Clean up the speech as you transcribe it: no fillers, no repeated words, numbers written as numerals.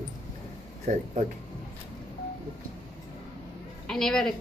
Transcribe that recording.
சரி, ஓகே. அனைவருக்கும்.